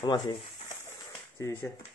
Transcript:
好嘛行，继续线。